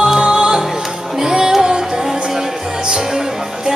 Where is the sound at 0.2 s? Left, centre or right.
Right.